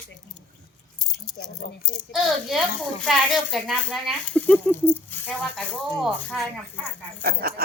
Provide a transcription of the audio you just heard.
เออ เดี๋ยวปู่ตาเริ่มจะนับแล้วนะ แต่ว่าก็รอค่าน้ำค่าการ